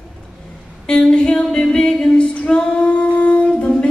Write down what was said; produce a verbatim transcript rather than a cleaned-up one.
And he'll be big and strong, the